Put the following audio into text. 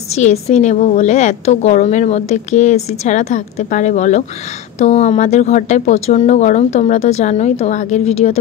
AC নেব বলে, এত গরমের মধ্যে কে এসি ছাড়া থাকতে পারে বলো? তো আমাদের ঘরটায় প্রচণ্ড গরম, তোমরা তো জানোই, তো আগের ভিডিওতে।